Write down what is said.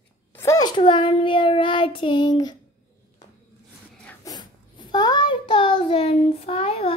First one, we are writing 5,500.